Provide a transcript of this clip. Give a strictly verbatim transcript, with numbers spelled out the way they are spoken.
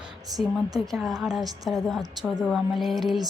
ಸೀಮಂತಕ್ಕೆ ಹಾಡು ಹಚ್ತಾರೆ, ಅದು ಹಚ್ಚೋದು. ಆಮೇಲೆ ರೀಲ್ಸ್.